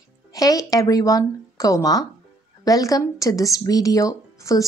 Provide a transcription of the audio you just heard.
Hey everyone, welcome to this video.